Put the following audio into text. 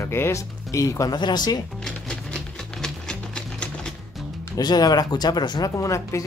Que es. Y cuando haces así, no sé si se habrá escuchado, pero suena como una especie.